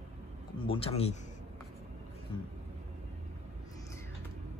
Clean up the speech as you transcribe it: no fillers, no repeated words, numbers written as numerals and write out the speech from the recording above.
Cũng 400.000.